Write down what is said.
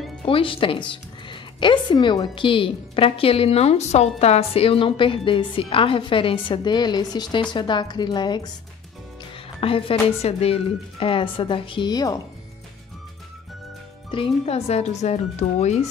O stencil. Esse meu aqui, para que ele não soltasse, eu não perdesse a referência dele, esse stencil é da Acrilex. A referência dele é essa daqui, ó. 30002.